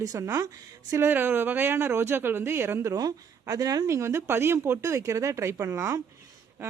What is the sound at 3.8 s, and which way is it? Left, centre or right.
Speech, right.